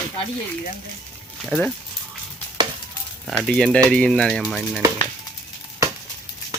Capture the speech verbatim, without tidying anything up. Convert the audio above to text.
அது அடி எந்த அரியும் தானே அம்மா, என்ன நீங்கள்?